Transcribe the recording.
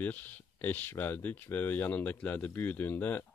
Bir eş verdik ve yanındakiler de büyüdüğünde.